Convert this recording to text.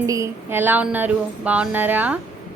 అండి, ఎలా ఉన్నారు? బాగున్నారా?